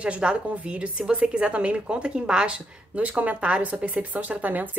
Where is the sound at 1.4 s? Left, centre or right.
Right.